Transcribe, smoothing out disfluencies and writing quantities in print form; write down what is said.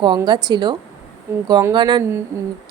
গঙ্গা ছিল, গঙ্গা না।